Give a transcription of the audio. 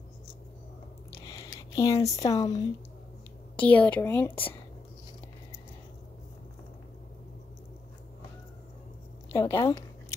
And some deodorant. There we go.